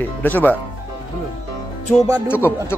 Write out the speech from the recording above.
Udah coba? Belum. Coba dulu. Cukup.